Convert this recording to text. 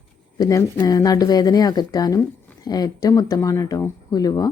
പിന്നെ നടുവേദന അകറ്റാനും ഏറ്റവും ഉത്തമമാണ് കേട്ടോ ഉലുവ.